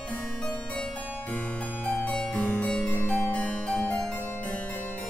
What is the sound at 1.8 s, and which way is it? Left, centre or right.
Harpsichord, left.